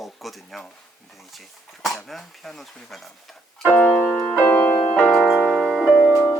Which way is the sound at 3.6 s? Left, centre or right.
Left.